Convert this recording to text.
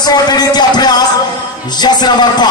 रीतिया प्रयास Jersey number 5।